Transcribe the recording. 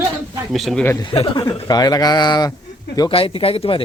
Mission बिघडले काय लागा. तो काय ती काय करते माहिती?